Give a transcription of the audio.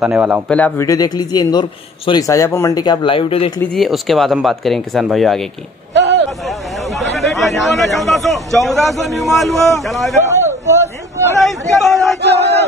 बताने वाला हूँ। पहले आप वीडियो देख लीजिए, इंदौर सॉरी शाजापुर मंडी के आप लाइव वीडियो देख लीजिए, उसके बाद हम बात करेंगे किसान भाइयों आगे की। 1400 न्यू माल।